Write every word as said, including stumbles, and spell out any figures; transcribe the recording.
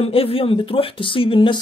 Avium بتروح تصيب الناس.